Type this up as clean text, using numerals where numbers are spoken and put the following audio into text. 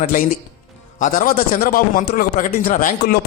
ఆ తర్వాత చంద్రబాబు మంత్రులకు ప్రకటించిన ర్యాంకుల్లో.